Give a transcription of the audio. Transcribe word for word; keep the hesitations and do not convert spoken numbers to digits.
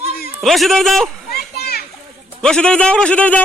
রশি ধরে যাও, রশি ধরে যাও, রশি ধরে যাও।